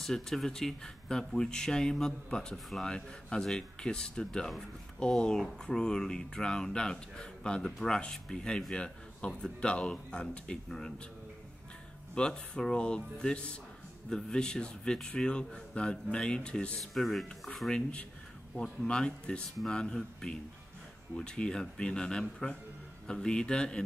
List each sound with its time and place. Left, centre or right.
0.0 s speech: centre
12.2 s speech: centre
16.8 s speech: centre
17.6 s speech: centre